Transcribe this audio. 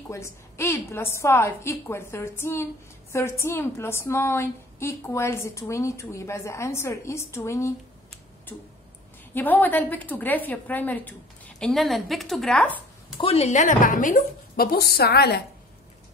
Equals 8 plus 5 equal 13، 13 plus 9 equals 22. يبقى the answer is 22. يبقى هو ده ال pictograph يا primary 2. ان أنا ال pictograph كل اللي أنا بعمله ببص على.